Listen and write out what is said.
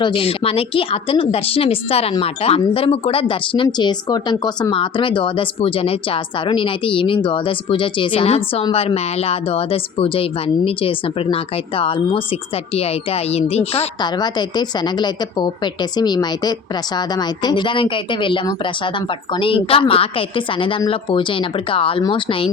రోజు ఏంటంటే మనకి అతను దర్శనం ఇస్తారనమాట. అందరము కూడా దర్శనం చేసుకోవటం కోసం మాత్రమే ద్వాదశి పూజ అనేది చేస్తారు. నేనైతే ఈవినింగ్ ద్వాదశి పూజ చేశాను. సోమవారం మేళ, ద్వాదశి పూజ ఇవన్నీ చేసినప్పటికి నాకైతే ఆల్మోస్ట్ 6:30 అయితే అయ్యింది. ఇంకా తర్వాత అయితే శనగలు అయితే పోపు పెట్టేసి మేమైతే ప్రసాదం అయితే సన్నిధానానికి అయితే వెళ్ళాము ప్రసాదం పట్టుకొని. ఇంకా మాకైతే సన్నిధానంలో పూజ అయినప్పటికీ ఆల్మోస్ట్ 9.